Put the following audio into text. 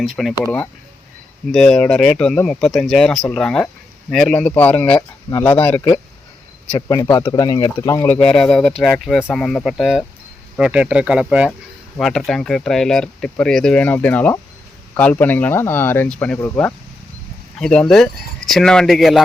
Arrange பண்ணி போடுவேன். இதோட ரேட் வந்து 35,000 சொல்கிறாங்க. நேரில் வந்து பாருங்கள், நல்லா தான் இருக்குது. செக் பண்ணி பார்த்து கூட நீங்கள் எடுத்துக்கலாம். உங்களுக்கு வேறு ஏதாவது டிராக்டர் சம்மந்தப்பட்ட ரொட்டேட்டர், கலப்பை, வாட்டர் டேங்க்கு, ட்ரைலர், டிப்பர் எது வேணும் அப்படின்னாலும் கால் பண்ணிங்களன்னா நான் அரேஞ்ச் பண்ணி கொடுக்குவேன். இது வந்து சின்ன வண்டிக்கு எல்லாம்.